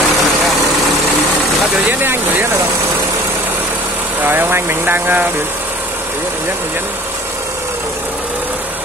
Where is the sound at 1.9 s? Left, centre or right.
Right.